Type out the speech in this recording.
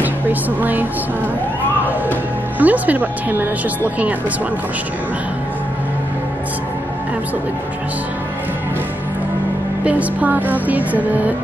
Recently, so I'm gonna spend about 10 minutes just looking at this one costume. It's absolutely gorgeous. Best part of the exhibit.